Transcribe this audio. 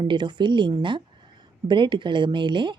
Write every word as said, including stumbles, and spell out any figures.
ಫಿಲ್ಲಿಂಗ್ನ ಬ್ರೆಡ್ಗಳ ಮೇಲೆ.